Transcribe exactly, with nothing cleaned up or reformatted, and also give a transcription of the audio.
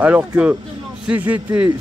Alors que C G T,